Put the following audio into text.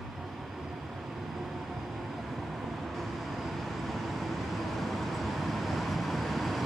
(no speech)